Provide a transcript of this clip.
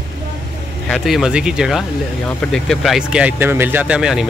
है तो ये मज़े की जगह। यहाँ पर देखते हैं प्राइस क्या है, इतने में मिल जाता है हमें या नहीं।